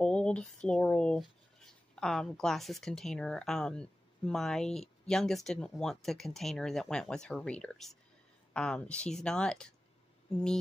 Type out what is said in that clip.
Old floral glasses container. My youngest didn't want the container that went with her readers. She's not